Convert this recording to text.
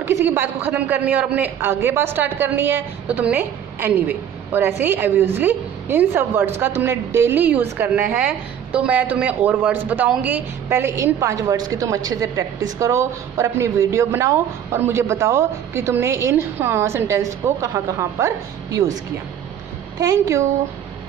किसी की बात को ख़त्म करनी है और अपने आगे बात स्टार्ट करनी है तो तुमने एनीवे। और ऐसे ही ऑब्वियसली इन सब वर्ड्स का तुमने डेली यूज़ करना है। तो मैं तुम्हें और वर्ड्स बताऊंगी, पहले इन 5 वर्ड्स की तुम अच्छे से प्रैक्टिस करो और अपनी वीडियो बनाओ और मुझे बताओ कि तुमने इन सेंटेंस को कहाँ कहाँ पर यूज़ किया। Thank you.